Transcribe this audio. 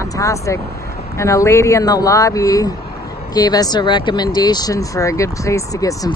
Fantastic. And a lady in the lobby gave us a recommendation for a good place to get some